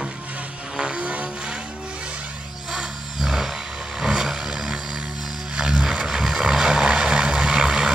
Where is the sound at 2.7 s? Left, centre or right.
Centre.